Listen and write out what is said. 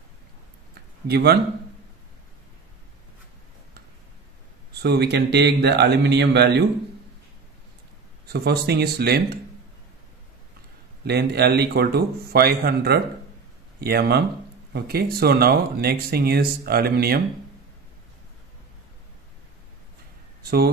Given, so we can take the aluminium value. So first thing is length. Length L equal to 500 mm. Okay, so now next thing is aluminium. So